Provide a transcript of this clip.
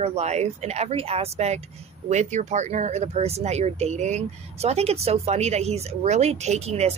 Life in every aspect with your partner or the person that you're dating. So I think it's so funny that he's really taking this.